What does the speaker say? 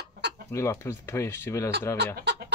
Veľa ešte veľa zdravia.